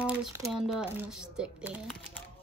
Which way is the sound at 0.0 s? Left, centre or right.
Centre.